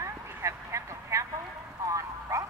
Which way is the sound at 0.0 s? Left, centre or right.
Right.